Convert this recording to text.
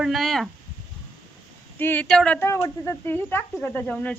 नाही या. ती तेवढा तळवट तिथं ती हे टाकते का त्याच्यावर?